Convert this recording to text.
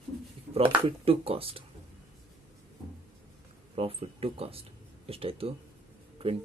Profit to cost ಎಷ್ಟಾಯಿತು? 20.